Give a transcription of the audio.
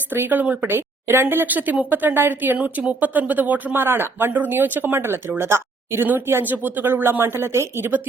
സ്ത്രീകളും ഉൾപ്പെടെ 2,32,839 വോട്ടർമാരാണ് വണ്ടൂർ നിയോജക മണ്ഡലത്തിലുള്ളത്. 205 ബൂത്തുകളുള്ള മണ്ഡലത്തെ